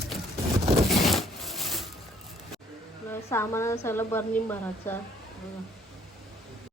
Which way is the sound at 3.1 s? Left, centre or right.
Centre.